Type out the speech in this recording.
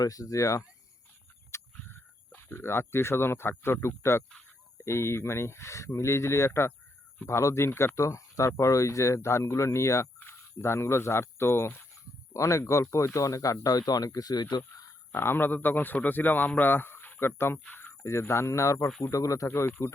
হচ্ছে যে আত্মীয় স্বজনও থাকতো টুকটাক, এই মানে মিলিয়ে ঝিলিয়ে একটা ভালো দিন কাটতো। তারপর ওই যে ধানগুলো নিয়ে ধানগুলো ঝাড়তো, অনেক গল্প হইতো, অনেক আড্ডা হইতো, অনেক কিছু হইতো। আর আমরা তো তখন ছোটো ছিলাম, আমরা করতাম ওই যে ধান নেওয়ার পর কুটোগুলো থাকে, ওই কুটো।